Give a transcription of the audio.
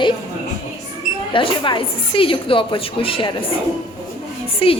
Нажимай синю кнопочку ще раз. Синю.